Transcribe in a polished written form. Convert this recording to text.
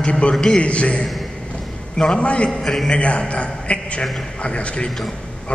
Antiborghese, non l'ha mai rinnegata e certo aveva scritto.